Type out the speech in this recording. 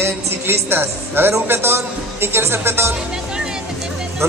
Ciclistas. A ver, un peatón. ¿Quién quiere ser peatón? No.